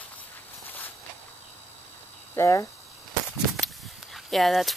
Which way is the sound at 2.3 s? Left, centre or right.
Left.